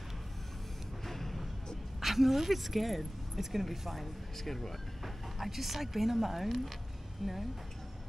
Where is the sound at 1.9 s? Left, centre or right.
Centre.